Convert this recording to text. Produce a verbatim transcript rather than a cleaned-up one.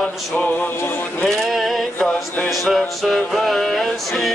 Σου, νίκας της ευσεβές.